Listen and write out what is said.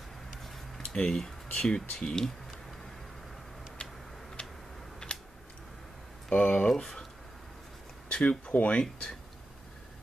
A QT of 2.